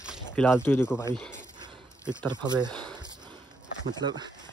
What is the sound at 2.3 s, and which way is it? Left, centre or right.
Speech, centre.